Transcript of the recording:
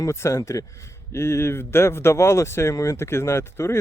Центрі. І де вдавалося йому, він такий, знаєте, турист.